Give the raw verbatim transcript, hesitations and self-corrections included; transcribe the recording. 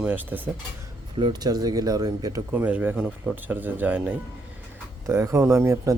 আসতেছে। ফ্লোট চার্জে গেলে আরও এম্পিয়ারটা কমে আসবে, এখনও ফ্লোট চার্জে যায় নাই। তো এখন আমি আপনাদের।